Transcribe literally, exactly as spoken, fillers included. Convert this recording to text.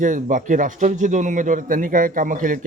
जे बाकी राष्ट्रवादीचे दोन उमेदवार आहेत, त्यांनी काय कामं केली?